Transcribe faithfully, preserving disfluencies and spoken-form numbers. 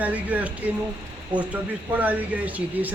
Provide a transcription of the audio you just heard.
આવી ગયું એસટીનું, post office પણ આવી ગઈ, સિટી.